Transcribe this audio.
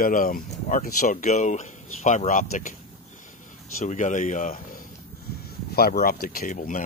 Got ArkansasGo fiber optic. So we got a fiber optic cable now.